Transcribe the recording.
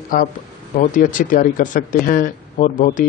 आप बहुत ही अच्छी तैयारी कर सकते हैं और बहुत ही।